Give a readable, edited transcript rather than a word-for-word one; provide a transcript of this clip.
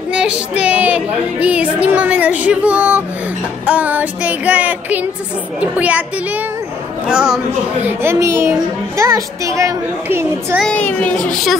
Днес ще и снимаме на живо. Ще играя криница с едни приятели. Да, ще играем криница и ще